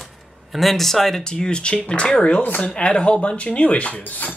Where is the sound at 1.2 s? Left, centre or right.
Centre; by 4.3 s left.